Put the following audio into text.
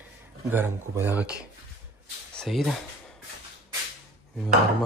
ګرم کو په دغه کې، صحیح ده. غرمه.